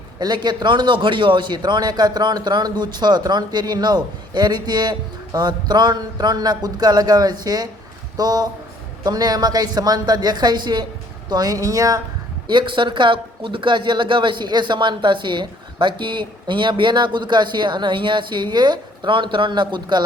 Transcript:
એટલે કે ત્રણનો ઘડિયો આવશે. ત્રણ એકા ત્રણ, ત્રણ દુ છ, ત્રણ તેરી નવ, એ રીતે ત્રણ ત્રણના કૂદકા લગાવે છે. તો તમને એમાં કાંઈ સમાનતા દેખાય છે? તો અહીંયા એક સરખા કૂદકા જે લગાવે છે એ સમાનતા છે. બાકી અહીંયા બેના કૂદકા છે અને અહીંયા છે એ ત્રણ ત્રણના કૂદકા.